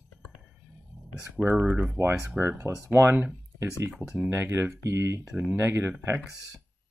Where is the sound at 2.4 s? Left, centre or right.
Right.